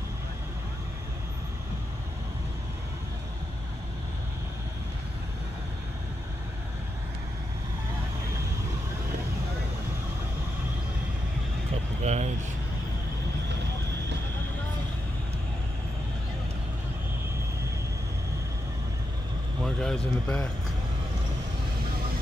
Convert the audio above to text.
Couple guys. More guys in the back.